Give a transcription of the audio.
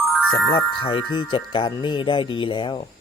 สำหรับใครที่จัดการหนี้ได้ดีแล้ว